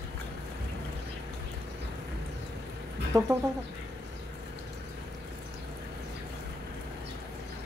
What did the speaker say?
Tok, tok, tok, tok.